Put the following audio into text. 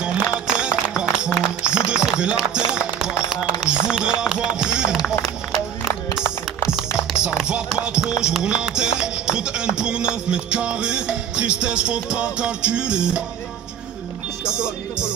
Dans ma tête, parfois, je voudrais sauver la terre, parfois, je voudrais la voir brûler. Ça va pas trop, je roule inter, trop de haine pour 9 mètres carrés. Tristesse, faut pas calculer.